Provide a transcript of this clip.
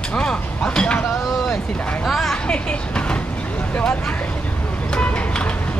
អត់ស៊ីអត់អើយស៊ីតែឯង ទៅអត់។